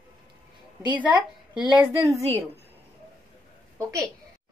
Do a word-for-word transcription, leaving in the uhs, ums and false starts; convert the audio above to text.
These are less than zero. Okay.